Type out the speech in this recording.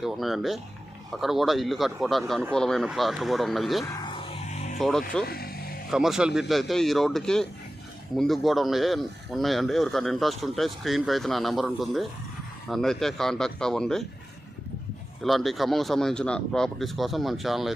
ఉన్నాయండి. అక్కడ కూడా ఇల్లు కట్టుకోవడానికి అనుకూలమైన ప్లాట్లు కూడా ఉన్నాయి, చూడొచ్చు. కమర్షియల్ బిట్లు అయితే ఈ రోడ్డుకి ముందుకు కూడా ఉన్నాయండి. ఎవరికైనా ఇంట్రెస్ట్ ఉంటే స్క్రీన్ పై అయితే నా నెంబర్ ఉంటుంది, నన్ను అయితే కాంటాక్ట్ అవ్వండి. ఇలాంటి ఖమ్మంకు సంబంధించిన ప్రాపర్టీస్ కోసం మన ఛానల్.